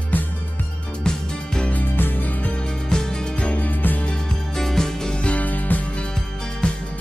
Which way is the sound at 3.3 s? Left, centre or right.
Left.